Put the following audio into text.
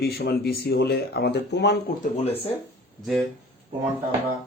সমান বিসি হলে আমাদের প্রমাণ করতে বলেছে, যে প্রমাণটা আমরা।